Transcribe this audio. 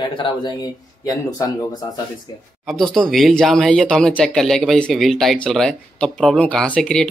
Head खराब हो जाएंगे, यानी नुकसान भी होगा साथ साथ इसके। अब दोस्तों व्हील जाम है ये तो हमने चेक कर लिया कि भाई इसके व्हील टाइट चल रहा है, तो प्रॉब्लम कहाँ से क्रिएट।